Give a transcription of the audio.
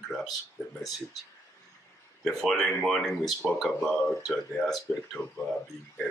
Grasp the message. The following morning, we spoke about the aspect of being